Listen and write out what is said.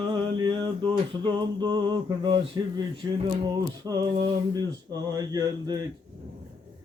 Ali'ye dost olduk, nasip için Musa'lam biz sana geldik.